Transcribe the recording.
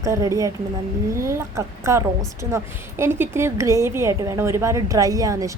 Ready ആയിട്ടുണ്ട്. നല്ല കക്ക റോസ്റ്റ്. എനിക്കിത്തിരി ഗ്രേവി ആയിട്ട് വേണം, ഒരുപാട് ഡ്രൈ ആകുന്ന.